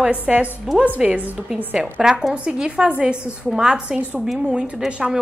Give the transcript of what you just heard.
O excesso duas vezes do pincel, pra conseguir fazer esse esfumado sem subir muito e deixar o meu